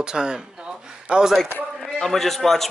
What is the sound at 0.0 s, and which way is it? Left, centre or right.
A man's voice, right.